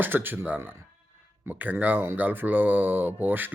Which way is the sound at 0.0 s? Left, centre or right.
Right.